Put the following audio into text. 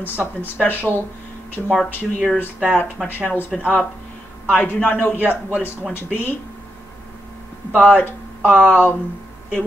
Something special to mark 2 years that my channel's been up. I do not know yet what it's going to be, but it